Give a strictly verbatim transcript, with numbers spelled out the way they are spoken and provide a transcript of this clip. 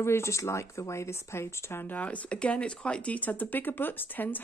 I really just like the way this page turned out. It's, again, it's quite detailed. The bigger books tend to